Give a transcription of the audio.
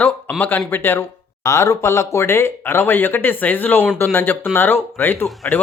అమ్మకానికి పెట్టారు. 6 పళ్ళ కోడే 61 సైజులో ఉంటుందని చెప్తున్నారు రైతు.